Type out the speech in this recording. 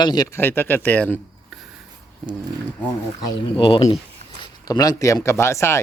ลังเฮ็ดไข่ตั๊กแตน อ๋อ เอาไข่มัน โอ้ นี่กำลังเตรียมกระบะทราย